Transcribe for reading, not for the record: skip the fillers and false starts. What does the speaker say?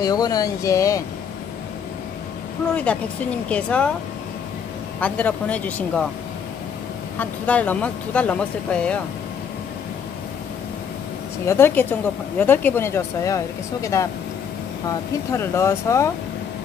요거는 이제 플로리다 백수님께서 만들어 보내주신 거 한 2달 넘었을 거예요. 지금 8개 정도, 8개 보내줬어요. 이렇게 속에다 필터를 넣어서.